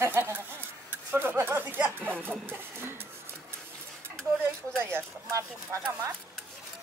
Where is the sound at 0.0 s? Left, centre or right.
Right.